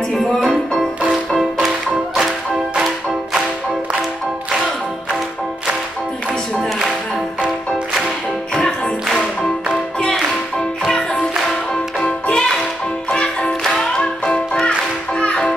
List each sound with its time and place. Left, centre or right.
1.1 s music: centre
8.5 s music: centre
10.9 s music: centre